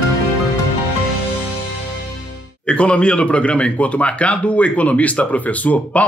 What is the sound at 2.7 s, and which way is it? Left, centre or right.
Speech, left.